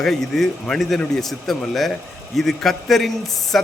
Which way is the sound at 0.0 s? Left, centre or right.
Centre.